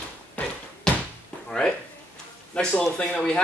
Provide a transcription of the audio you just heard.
Hey. All right. Next little thing that we have.